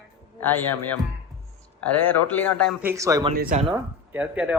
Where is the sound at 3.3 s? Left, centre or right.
Right.